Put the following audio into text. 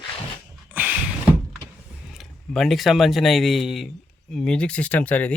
బండికి సంబంధించిన ఇది music system sir. ఇది.